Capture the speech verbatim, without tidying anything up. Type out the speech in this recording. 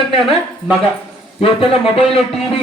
ಜ್ಞಾನ ಮಗ. ಇವತ್ತೆಲ್ಲ ಮೊಬೈಲು, ಟಿವಿ.